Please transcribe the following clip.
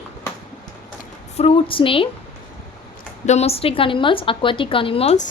Fruits name, domestic animals, aquatic animals.